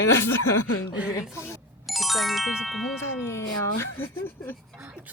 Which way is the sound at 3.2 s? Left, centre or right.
Left.